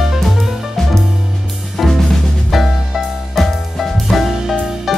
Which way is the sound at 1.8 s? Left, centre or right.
Centre.